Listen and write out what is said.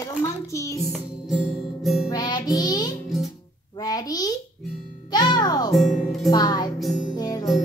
Little monkeys. Ready? Ready? Go! 5 little